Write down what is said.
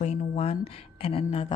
One and another.